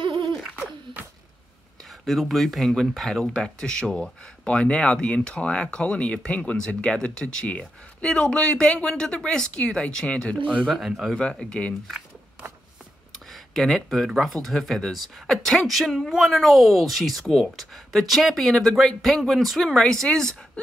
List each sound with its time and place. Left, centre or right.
1.9 s speech: centre
3.3 s speech: centre
3.8 s speech: centre
4.5 s speech: centre
10.7 s speech: centre
13.3 s speech: centre